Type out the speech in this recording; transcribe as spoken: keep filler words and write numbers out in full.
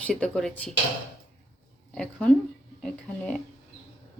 সিদ্ধ করেছি। এখন এখানে।